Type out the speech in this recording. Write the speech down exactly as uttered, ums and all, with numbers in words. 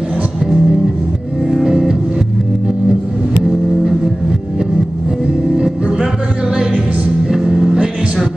Remember your ladies. Ladies, remember.